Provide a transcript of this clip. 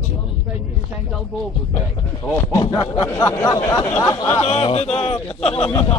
Zijn ze al boven, kijk.